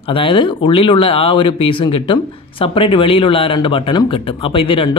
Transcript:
അതായത് ഉള്ളിലുള്ള ആ ഒരു പീസും കിട്ടും, സെപ്പറേറ്റ് വെളിയിലുള്ള ആ രണ്ട് ബട്ടണും കിട്ടും. അപ്പോൾ ഇത് രണ്ടും.